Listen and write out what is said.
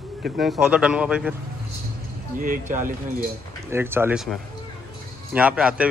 कितने सौदा डन हुआ भाई फिर? ये 1.40 में लिया है। 1.40 में। यहाँ पे आते।